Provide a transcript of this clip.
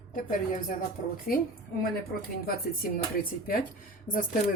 Тепер я взяла противень. У мене противень 27 на 35. Застелила.